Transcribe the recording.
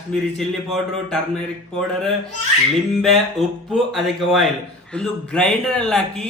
Kashmiri chilli powder, turmeric powder, ಲಿಂಬೆ, ಉಪ್ಪು, ಅದಕ್ಕೆ ಆಯಿಲ್. ಒಂದು ಗ್ರೈಂಡರ್ ಅಲ್ಲಿ ಹಾಕಿ.